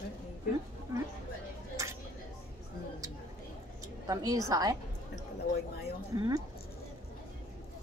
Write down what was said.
Tamisa eh. Nagpalaway mayo.